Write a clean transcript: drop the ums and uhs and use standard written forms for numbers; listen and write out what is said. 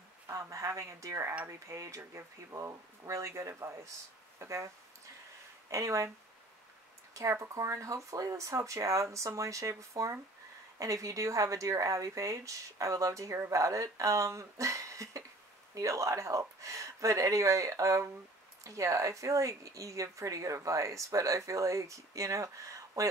Having a Dear Abbie page or give people really good advice, okay? Anyway, Capricorn, hopefully this helps you out in some way, shape, or form. And if you do have a Dear Abbie page, I would love to hear about it. Need a lot of help. But anyway, yeah, I feel like you give pretty good advice, but I feel like, you know,